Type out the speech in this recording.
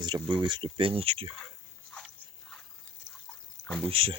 Зробили ступенечки, аби ще.